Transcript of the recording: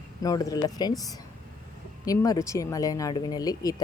ನೋಡಿದ್ರಲ್ಲ ಫ್ರೆಂಡ್ಸ್, ನಿಮ್ಮ ರುಚಿ ಮಲೆನಾಡುವಿನಲ್ಲಿ ಈ ಥರ.